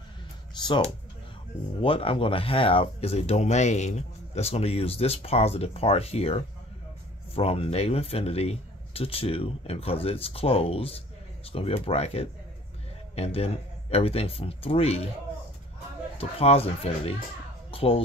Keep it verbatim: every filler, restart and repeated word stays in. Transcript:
So what I'm gonna have is a domain that's gonna use this positive part here from negative infinity to two, and because it's closed, it's gonna be a bracket, and then everything from three to positive infinity, close.